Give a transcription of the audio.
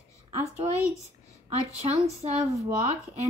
Asteroids are chunks of rock and